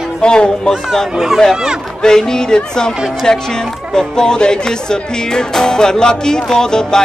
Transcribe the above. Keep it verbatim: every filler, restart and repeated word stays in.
Almost none were left. They needed some protection before they disappeared. But lucky for the